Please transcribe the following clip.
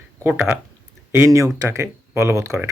কোটা এই নিয়োগটাকে বলবৎ করে।